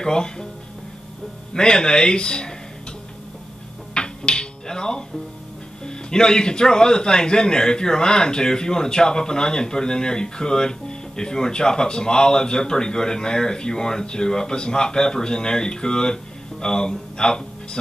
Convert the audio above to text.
Pickle, mayonnaise. Is that all? You know, you can throw other things in there if you're a mind to. If you want to chop up an onion and put it in there, you could. If you want to chop up some olives, they're pretty good in there. If you wanted to put some hot peppers in there, you could.